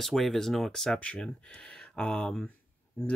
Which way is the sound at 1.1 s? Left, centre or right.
Centre.